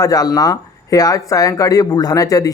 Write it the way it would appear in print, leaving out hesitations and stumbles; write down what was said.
जालना हे आज सायंकाळी बुलढाण्याच्या.